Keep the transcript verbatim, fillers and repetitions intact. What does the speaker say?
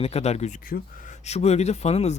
Ne kadar gözüküyor. Şu bölgede fanın.